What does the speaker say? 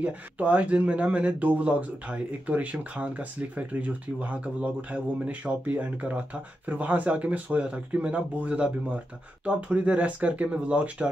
है। तो आज दिन में ना मैंने दो व्लॉग्स उठाए, एक तो रेशम खान का सिल्क फैक्ट्री जो थी वहाँ का व्लॉग उठाया, वो मैंने शॉप ही एंड करा था। फिर वहाँ से आके मैं सोया था क्योंकि मैं ना बहुत ज़्यादा बीमार था। तो अब थोड़ी देर रेस्ट करके मैं व्लॉग स्टार्ट।